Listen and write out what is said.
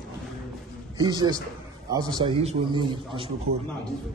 He's just, I was gonna say, he's with me, just recording.